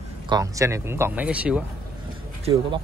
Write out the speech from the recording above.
Còn xe này cũng còn mấy cái siêu á, chưa có bóc.